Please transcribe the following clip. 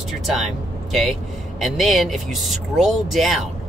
Your time, okay? And then if you scroll down,